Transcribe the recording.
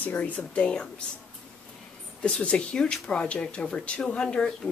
Series of dams. This was a huge project, over 200